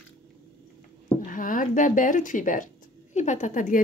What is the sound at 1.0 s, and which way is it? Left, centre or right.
Speech, left.